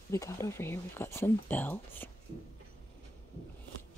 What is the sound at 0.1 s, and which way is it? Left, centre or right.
Speech, centre.